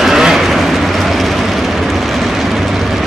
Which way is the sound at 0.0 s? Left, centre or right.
Centre.